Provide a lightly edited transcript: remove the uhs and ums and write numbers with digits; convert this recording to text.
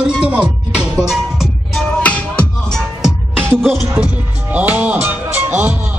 Ритъма и папа. Тук още почивка.